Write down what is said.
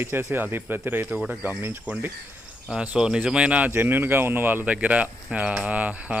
దయచేసి అది ప్రతి రైతు కూడా గమనించుకోండి. సో నిజమైన జెన్యున్గా ఉన్న వాళ్ళ దగ్గర.